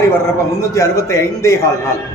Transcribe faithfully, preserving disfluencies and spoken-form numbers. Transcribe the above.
வர்றப்ப முந்நூற்றி அறுபத்தி ஐந்தே கால் நாள்.